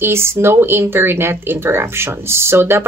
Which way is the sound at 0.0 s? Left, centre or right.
Right.